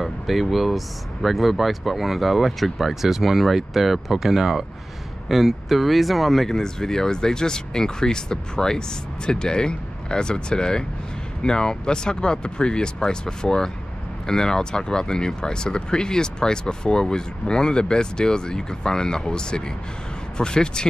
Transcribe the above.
BaiWheelz regular bikes, but one of the electric bikes. There's one right there poking out. And the reason why I'm making this video is they just increased the price today, as of today. Now, let's talk about the previous price before, and then I'll talk about the new price. So the previous price before was one of the best deals that you can find in the whole city. For 15